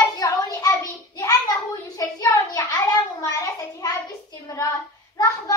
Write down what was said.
أشجع لأبي لأنه يشجعني على ممارستها باستمرار. لحظة.